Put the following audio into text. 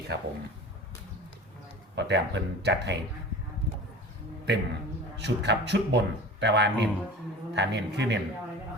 ครับผม พอแต้มเพิ่นจัดให้ เต็มชุดครับชุดบน แต่ว่าเน้นถ้าเน้นคือเน้น